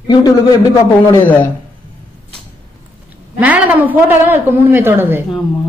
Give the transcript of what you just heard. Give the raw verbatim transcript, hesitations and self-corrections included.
யூடியூப்ல போய் எப்படி பாப்ப உன்னுடைய இதை? மேல நம்ம போட்டோ தானே இருக்கு மூணு பேத்தோடது. ஆமா.